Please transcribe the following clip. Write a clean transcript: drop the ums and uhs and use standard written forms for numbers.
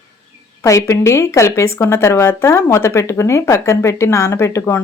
పైపిండి కలిపేసుకున్న తర్వాత మూత పెట్టుకుని పక్కన పెట్టి నానబెట్టుకోండి.